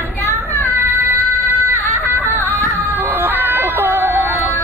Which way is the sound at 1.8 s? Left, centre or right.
Left.